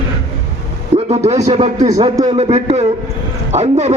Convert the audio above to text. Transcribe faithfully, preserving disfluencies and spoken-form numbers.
ಇವತ್ತು ದೇಶಭಕ್ತಿ ಶ್ರದ್ಧೆಯನ್ನು ಬಿಟ್ಟು ಅಂಧ.